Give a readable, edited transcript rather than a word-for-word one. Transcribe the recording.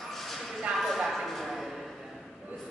We would not go back anywhere. It was.